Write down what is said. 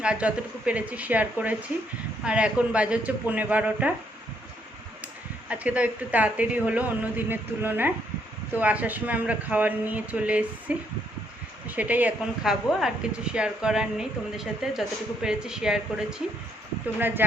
আর যতটুকু পেরেছি শেয়ার করেছি। আর এখন বাজে হচ্ছে 11:45। আজকে তো একটু তাড়াতাড়ি হলো অন্য দিনের তুলনায়। তো আসার সময় আমরা খাবার নিয়ে চলে এসেছি, তো সেটাই এখন খাবো। আর কিছু শেয়ার করার নেই তোমাদের সাথে, যতটুকু পেরেছি শেয়ার করেছি। তোমরা।